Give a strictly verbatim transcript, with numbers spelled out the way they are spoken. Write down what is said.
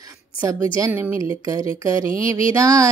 सब जन मिलकर करें विदाई।